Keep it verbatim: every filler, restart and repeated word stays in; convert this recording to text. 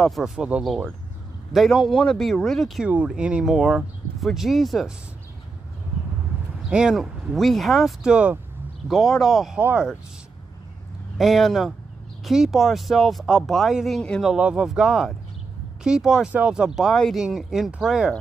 Suffer for the Lord. They don't want to be ridiculed anymore for Jesus. And we have to guard our hearts and keep ourselves abiding in the love of God. Keep ourselves abiding in prayer.